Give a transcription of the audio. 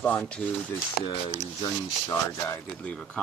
On to this Zunstar guy. Did leave a